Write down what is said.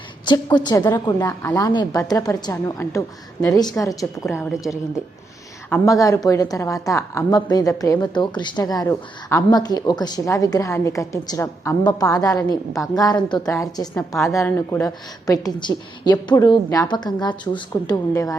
చెక్కు చెదరకుండా అలానే భద్రపరిచాను అంటూ నరేష్ గారు చెప్పుకురావడం జరిగింది. అమ్మగారు పోయిన తర్వాత అమ్మ మీద ప్రేమతో కృష్ణ గారు అమ్మకి ఒక శిలా విగ్రహాన్ని కట్టించడం, అమ్మ పాదాలని బంగారంతో తయారు చేసిన పాదాలను కూడా పెట్టించి ఎప్పుడూ జ్ఞాపకంగా చూసుకుంటూ ఉండేవారు.